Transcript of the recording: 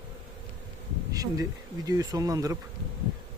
Şimdi videoyu sonlandırıp